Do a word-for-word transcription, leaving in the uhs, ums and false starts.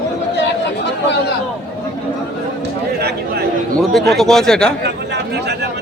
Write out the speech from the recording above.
মুরব্বী, কত আছে এটা?